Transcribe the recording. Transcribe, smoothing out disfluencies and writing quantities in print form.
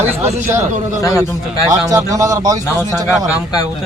सांगा तुमचं काय काम होतं? नाव सांगा, काम काय होतं?